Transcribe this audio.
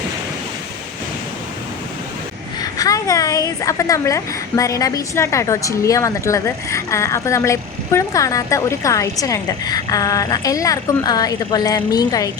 Hi guys, അപ്പം നമ്മൾ മറീന ബീച്ചിലോട്ടാട്ടോ ചില്ല് ചെയ്യാൻ വന്നിട്ടുള്ളത്. അപ്പോൾ നമ്മളെപ്പോഴും കാണാത്ത ഒരു കാഴ്ച കണ്ട് എല്ലാവർക്കും ഇതുപോലെ മീൻ കഴിക്കുക.